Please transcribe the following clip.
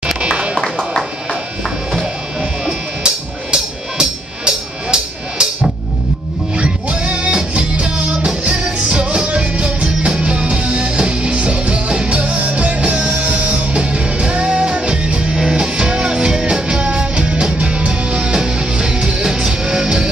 Waking up, it's hard.